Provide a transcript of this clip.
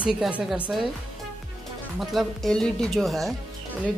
कैसे कर सकते, मतलब एलईडी जो है, एलईडी।